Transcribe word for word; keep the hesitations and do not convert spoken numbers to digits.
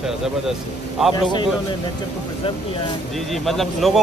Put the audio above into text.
ज़बरदस्त। आप लोगों को इन्होंने नेचर को प्रिजर्व किया है। जी जी, मतलब लोगों।